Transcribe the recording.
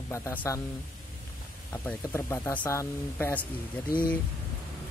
Batasan apa ya, keterbatasan PSI. Jadi.